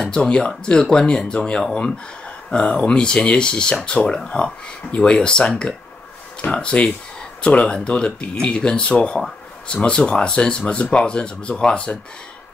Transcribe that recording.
很重要，这个观念很重要。我们以前也许想错了哈，以为有三个啊，所以做了很多的比喻跟说法，什么是法身，什么是报身，什么是化身。